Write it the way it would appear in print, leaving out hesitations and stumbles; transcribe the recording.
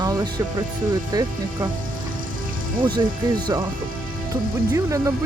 Але ще працює техніка. Боже, який жах. Тут будівля на